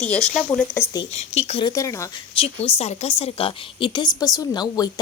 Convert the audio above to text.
ती यशला बोलत असते की खरं तर ना चिकू सारखा सारखा इथेच बसून ना.